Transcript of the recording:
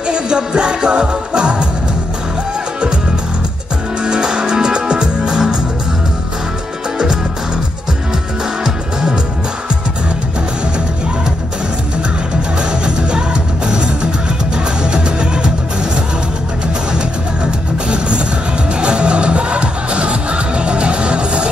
If you're black or white.